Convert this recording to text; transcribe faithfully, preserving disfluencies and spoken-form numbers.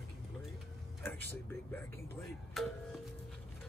Backing plate. Actually, big backing plate.